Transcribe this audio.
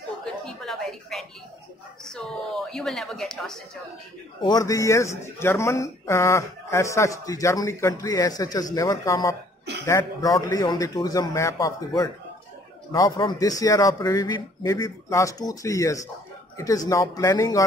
Spoken, people are very friendly. So you will never get lost in Germany. Over the years, German as such, the Germany country as such has never come up that broadly on the tourism map of the world. Now from this year or maybe last 2-3 years, it is now planning.